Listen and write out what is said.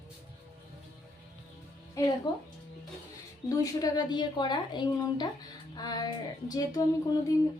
এই দেখো, 200 টাকা দিয়ে করা এই উনুনটা। আর যেহেতু আমি কোনোদিন